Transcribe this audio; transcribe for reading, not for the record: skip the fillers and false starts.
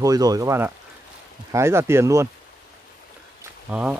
Thôi rồi các bạn ạ. Hái ra tiền luôn. Đó.